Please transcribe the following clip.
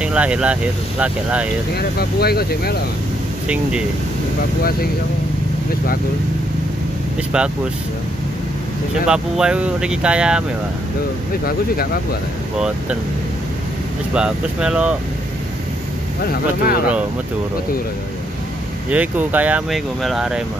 Sing lahir-lahir, lagi lahir. Sing arek Papua iku jek melok, Mas. Sing ndi? Sing Papua sing sapa? Wis bagus. Wis bagus. Sing Papua iku Riki Kayame, Pak. Lho, wis bagus juga Papua ta? Boten. Wis bagus melo Madura, Madura. Madura ya. Ya iku Kayame iku melo Arema.